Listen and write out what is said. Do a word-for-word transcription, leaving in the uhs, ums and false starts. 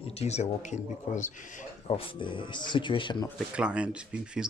It is a walk-in because of the situation of the client being physically.